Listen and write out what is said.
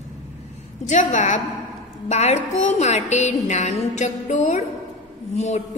જવાબ: બાળકો માટે નાનું ચકડોળ, મોટું.